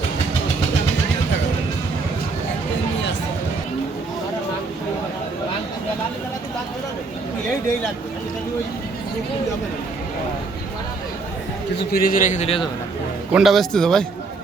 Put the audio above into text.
কিছু ফ্রিজে রেখে দিলে যাবে না। কোনটা বেচতেছো ভাই?